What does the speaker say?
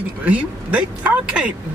I can't.